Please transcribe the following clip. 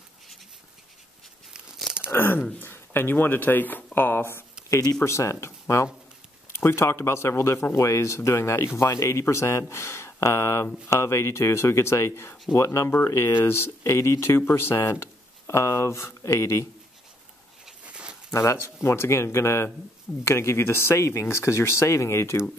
And you want to take off 80%. Well, we've talked about several different ways of doing that. You can find 80% of 82. So we could say, what number is 82% of 80? Now that's, once again, gonna give you the savings because you're saving 82.